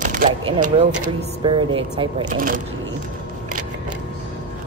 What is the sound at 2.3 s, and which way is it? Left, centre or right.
Speech, right.